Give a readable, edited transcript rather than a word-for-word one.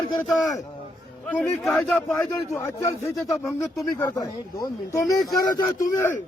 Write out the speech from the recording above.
करताय तुम्ही कायदा पायदळी, तू आचारसंहितेचा भंग तुम्ही करताय. तुम्ही करत आहे तुम्ही.